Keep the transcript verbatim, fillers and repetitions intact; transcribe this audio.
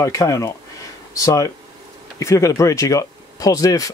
Okay or not. So if you look at the bridge, you got positive.